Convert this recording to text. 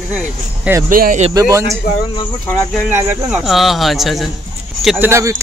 ଏବେ ବନ୍ଦ। ହଁ, ଆଚ୍ଛା। କେତେଟା?